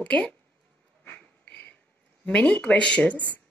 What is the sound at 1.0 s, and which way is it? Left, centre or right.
Insect, left.